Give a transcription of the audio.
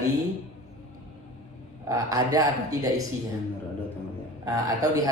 Ada atau tidak isinya. Benar, ada atau Atau di.